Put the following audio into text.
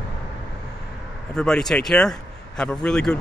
Everybody take care. Have a really good